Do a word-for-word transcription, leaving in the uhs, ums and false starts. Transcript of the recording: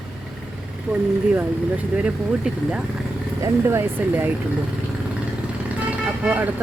പൊന്തി വളർന്നു. പക്ഷെ ഇതുവരെ പൂവിട്ടിട്ടില്ല. രണ്ട് വയസ്സല്ലേ ആയിട്ടുള്ളൂ. അപ്പോൾ അടുത്ത.